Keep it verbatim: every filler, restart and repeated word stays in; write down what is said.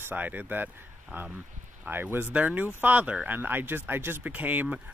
Decided that um, I was their new father, and I just I just became.